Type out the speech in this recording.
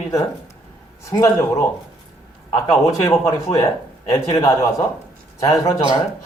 순간적으로 아까 5초의 버퍼링 후에 LTE를 가져와서 자연스러운 전환을.